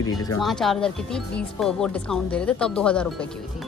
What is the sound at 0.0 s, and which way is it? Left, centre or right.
Speech, centre.